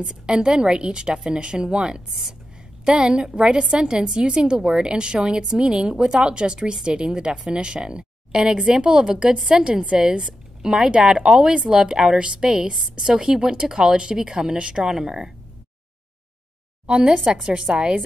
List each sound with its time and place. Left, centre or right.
0.0 s a woman's voice: right
14.8 s speech: centre
16.8 s a woman's voice: right
17.2 s speech: centre
17.5 s a woman's voice: right